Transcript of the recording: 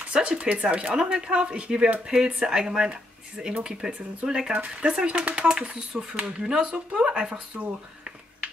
Solche Pilze habe ich auch noch gekauft. Ich liebe ja Pilze allgemein. Diese Enoki-Pilze sind so lecker. Das habe ich noch gekauft. Das ist so für Hühnersuppe. Einfach so.